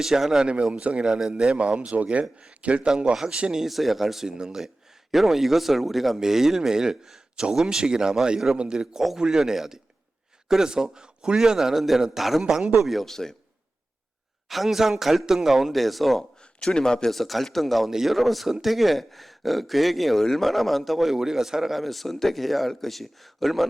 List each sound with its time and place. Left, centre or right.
0.0 s speech: centre
0.4 s speech: right
12.8 s speech: centre
14.5 s speech: centre
16.6 s speech: centre